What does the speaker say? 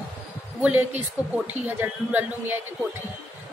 वो लेके इसको कोठी है, लल्लू मियाँ की कोठी।